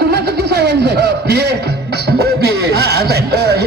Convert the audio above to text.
तुला किती सांगायचं? पीए, ओ पीए. हा, साहेब.